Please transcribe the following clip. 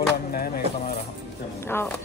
නෑ, මේක තමයි රහ. ඔව්.